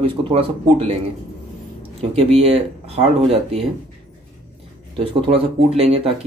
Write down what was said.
इसको थोड़ा सा कूट लेंगे क्योंकि अभी ये हार्ड हो जाती है, तो इसको थोड़ा सा कूट लेंगे ताकि।